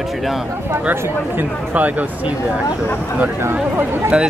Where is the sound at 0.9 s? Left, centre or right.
Right.